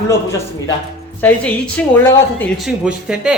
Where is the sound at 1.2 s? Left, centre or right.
Centre.